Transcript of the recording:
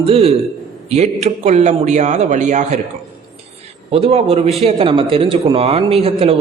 ஏற்றுக்கொள்ள முடியாத வழியாக இருக்கும். பொதுவாக ஒரு விஷயத்தை நம்ம தெரிஞ்சுக்கணும். ஆன்மீகத்தில்.